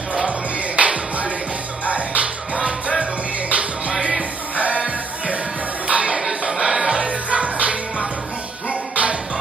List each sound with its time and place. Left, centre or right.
0.3 s music: right
6.6 s music: right